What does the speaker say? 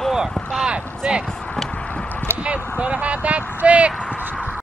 4, 5, 6. Okay, we could have had that 6.